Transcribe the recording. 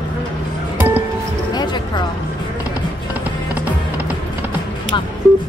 Magic Pearl. Come on.